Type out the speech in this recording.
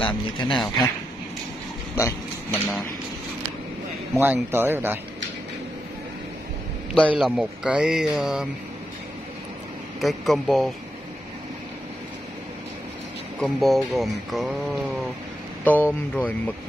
Làm như thế nào ha. Đây, mình món ăn tới rồi đây. Đây là một cái combo gồm có tôm rồi mực.